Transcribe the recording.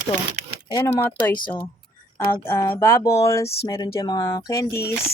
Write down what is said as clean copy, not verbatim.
Ito. Ayan ang mga toys, oh. Bubbles, meron dyan mga candies.